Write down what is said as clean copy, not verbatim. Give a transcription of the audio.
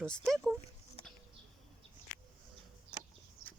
Стеку.